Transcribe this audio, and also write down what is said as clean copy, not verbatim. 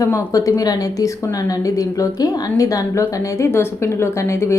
కొత్తిమీర అనేది తీసుకున్నానండి. దీంట్లోకి అన్ని దాంట్లోకి అనేది దోశ పిండిలోకి అనేది.